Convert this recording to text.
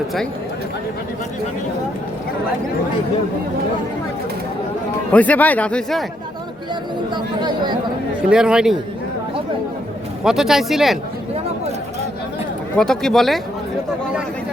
চাই। হয়েছে ভাই, দাঁত হয়েছে? ক্লিয়ার হয়নি। কত চাইছিলেন? কত কি বলে?